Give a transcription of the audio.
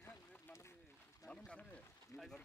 మనం సరే.